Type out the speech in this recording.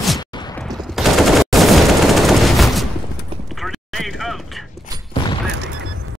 Grenade out.